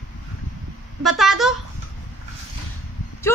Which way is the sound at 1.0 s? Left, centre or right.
Centre.